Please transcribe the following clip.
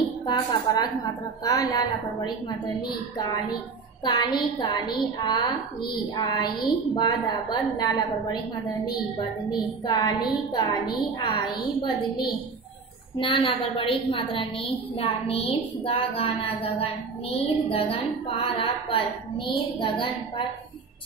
का परा की मात्रा का, ला ला पर बड़ी की मात्रा ली, काली। काली काली आ ई आई, बा दा बद, ला ला पर बड़ी की मात्रा ली, बदली। काली काली आई बदली। ना ना पर बड़ी की मात्रा नी, ला नील, गा गाना गगन, नील गगन, पारा पर, नील गगन पर।